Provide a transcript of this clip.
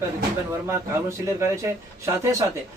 ઋતુબેન Verma councillor કરે છે. સાથે સાથે.